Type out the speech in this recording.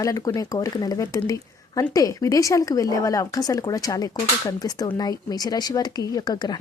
అనుకునే కోరిక నెరవేరుతుంది. అంతే, విదేశాలకు వెళ్లే వాళ్ళ అవకాశాలు కూడా చాలా ఎక్కువగా కనిపిస్తూ ఉన్నాయి. మేషరాశి వారికి ఈ యొక్క గ్రహణం.